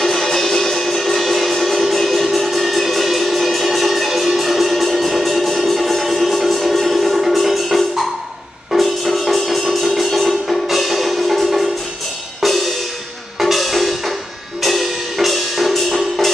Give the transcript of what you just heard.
(no speech)